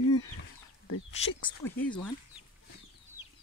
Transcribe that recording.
The chicks. Oh, here's one.